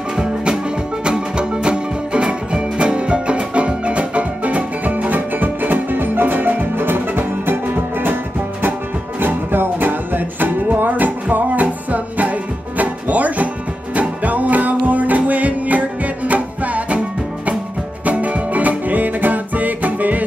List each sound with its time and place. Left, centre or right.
0.1 s music: centre; by 8.2 s right
9.2 s music: right
18.0 s music: right